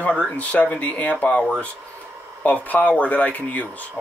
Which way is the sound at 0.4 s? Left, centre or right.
Left.